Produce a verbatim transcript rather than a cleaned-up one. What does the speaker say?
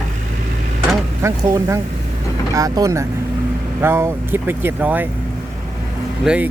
ทั้งทั้งโคนทั้ง อ่าต้นอ่ะ เราคิดไปเจ็ดร้อย เหลืออีก